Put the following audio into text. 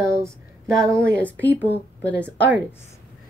Not only as people, but as artists.